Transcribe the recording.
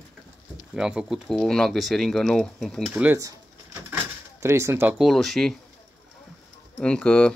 Le-am făcut cu un ac de seringă nou un punctuleț. 3 sunt acolo și încă.